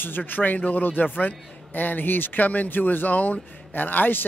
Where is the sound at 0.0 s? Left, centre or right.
Left.